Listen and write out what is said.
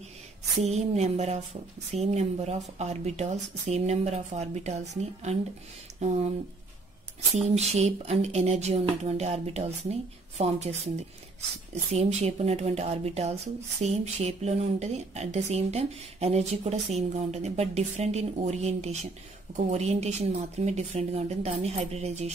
Same number of orbitals, same number of ఆర్బిటాల్స్ని and same shape and energy ఉన్నటువంటి ఆర్బిటాల్స్ని form చేస్తుంది. Same shape ఉన్నటువంటి orbitals same షేప్లోనూ ఉంటుంది, at the same time energy కూడా సేమ్గా ఉంటుంది, but different in orientation. ఒక orientation మాత్రమే డిఫరెంట్గా ఉంటుంది, దాన్ని హైబ్రిడైజేషన్.